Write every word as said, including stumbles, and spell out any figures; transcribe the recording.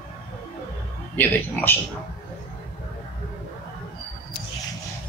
ये देखिए माशाल्लाह।